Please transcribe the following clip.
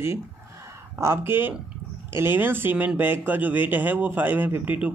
जी। आपके 11 cement bag का जो वेट है वो 552।